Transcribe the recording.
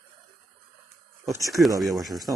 Bak çıkıyor abi yavaş yavaş. Tamam.